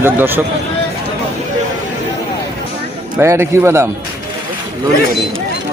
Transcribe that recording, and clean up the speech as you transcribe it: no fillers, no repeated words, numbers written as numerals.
দর্শক ভাই, এটা কি বাদাম?